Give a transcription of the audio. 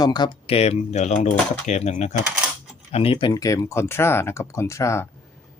ชมครับเกมเดี๋ยวลองดูสักเกมหนึ่งนะครับ อันนี้เป็นเกม Contra นะครับ Contra.